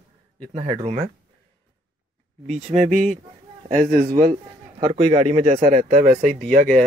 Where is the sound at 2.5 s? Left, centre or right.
Right.